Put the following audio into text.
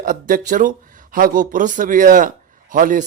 ಅಧ್ಯಕ್ಷರು ಹಾಗೂ ಪುರಸಭೆಯ ಹಾಲಿ.